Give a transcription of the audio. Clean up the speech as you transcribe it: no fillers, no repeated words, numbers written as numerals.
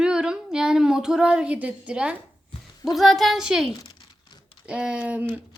Yani motoru hareket ettiren. Bu zaten şey.